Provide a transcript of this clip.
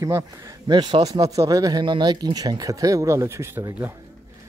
Հիմա մեր Սասնա ծռերը հենա նայեք ինչ են քթե, ուրա լե ցույց տվեք դա։